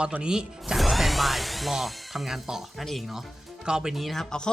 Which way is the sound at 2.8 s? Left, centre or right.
Centre.